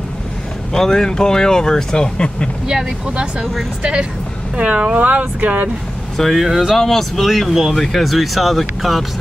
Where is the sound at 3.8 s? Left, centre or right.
Right.